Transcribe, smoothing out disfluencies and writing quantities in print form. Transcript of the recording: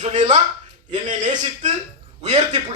சொல்லியெல்லாம் என்னை நேசித்து உயர்த்தி.